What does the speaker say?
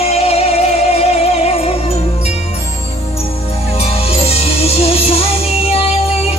我试着在你爱里。